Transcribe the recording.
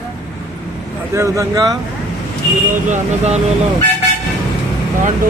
అదేవిధంగా ఈరోజు అన్నదానంలో తాండూరు.